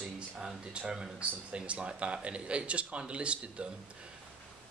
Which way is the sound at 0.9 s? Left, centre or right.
Centre.